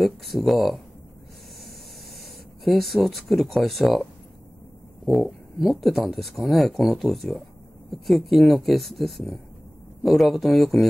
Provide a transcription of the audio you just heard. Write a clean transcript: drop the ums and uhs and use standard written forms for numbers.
X がケースを作る会社を持ってたんですかね、この当時は。給金のケースですね。裏蓋もよく磨